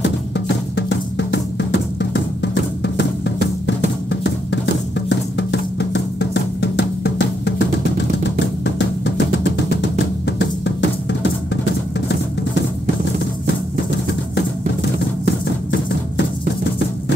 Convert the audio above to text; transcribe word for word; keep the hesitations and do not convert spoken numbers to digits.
(no speech)